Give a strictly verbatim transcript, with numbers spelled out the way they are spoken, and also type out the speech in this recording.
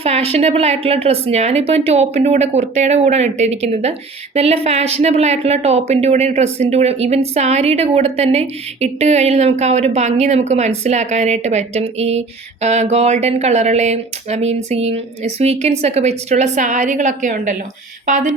Fashionable ആയിട്ടുള്ള dress, ഞാനിപ്പം ടോപ്പിന്റെ കൂടെ കുർത്തയുടെ കൂടെയാണ് ഇട്ടിരിക്കുന്നത്. നല്ല ഫാഷനബിൾ ആയിട്ടുള്ള ടോപ്പിന്റെ കൂടെ ഡ്രസ്സിന്റെ കൂടെ ഈവൻ സാരിയുടെ കൂടെ തന്നെ ഇട്ട് കഴിഞ്ഞാൽ നമുക്ക് ആ ഒരു ഭംഗി നമുക്ക് മനസ്സിലാക്കാനായിട്ട് പറ്റും. ഈ ഗോൾഡൻ കളറിലെ, മീൻസ് ഈ സ്വീക്കൻസ് ഒക്കെ വെച്ചിട്ടുള്ള സാരികളൊക്കെ ഉണ്ടല്ലോ, അപ്പോൾ അതിന്റെ.